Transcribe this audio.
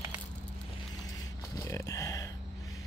Yeah.